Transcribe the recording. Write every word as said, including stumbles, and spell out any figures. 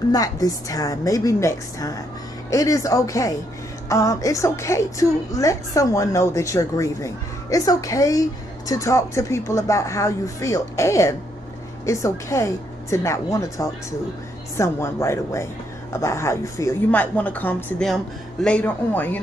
Not this time, maybe next time. It is okay. Um, it's okay to let someone know that you're grieving. It's okay to talk to people about how you feel. And it's okay to not want to talk to someone right away about how you feel. You might want to come to them later on. You